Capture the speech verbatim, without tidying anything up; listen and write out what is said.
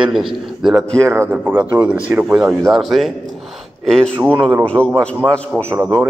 De la tierra, del purgatorio, del cielo pueden ayudarse, es uno de los dogmas más consoladores.